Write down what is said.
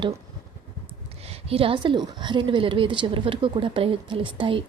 ఈ రాశులు 2025 చివరి వరకు కూడా ప్రయత్నాలు ఇస్తాయి.